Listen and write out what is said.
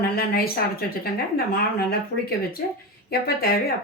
நல்லா நைஸாக அரைச்சி வச்சுட்டேங்க. இந்த மாவு நல்லா புளிக்க வச்சு எப்போ தேவையோ.